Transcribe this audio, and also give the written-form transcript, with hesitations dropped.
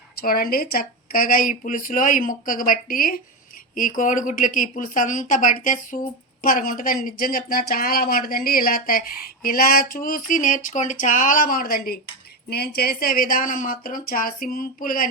చూడండి, చక్కగా ఈ పులుసులో ఈ ముక్కకు బట్టి ఈ కోడిగుడ్లకి ఈ పులుసు అంతా పడితే సూపర్గా ఉంటుందండి. నిజం చెప్తున్నా, చాలా బాగుంటుందండి. ఇలా చూసి నేర్చుకోండి, చాలా బాగుంటుందండి. నేను చేసే విధానం మాత్రం చాలా సింపుల్గా.